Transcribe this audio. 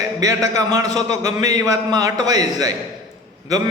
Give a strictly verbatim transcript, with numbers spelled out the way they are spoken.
બે ટકા માણસો તો ગમે એ વાતમાં અટવાઈ જ જાય, ગમે.